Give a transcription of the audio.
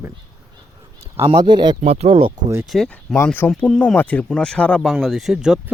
আমাদের একমাত্র লক্ষ্য হয়েছে মানসম্পন্ন মাছের পোনা সারা বাংলাদেশে যত্ন।